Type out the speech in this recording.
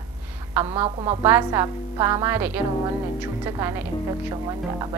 Amma kuma ba sa fama da irin wannan cutuka na infection wanda abu.